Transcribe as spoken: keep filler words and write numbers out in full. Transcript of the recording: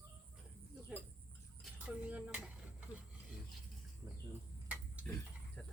ลูกเห็ดคนมีเงินนำ มันคือ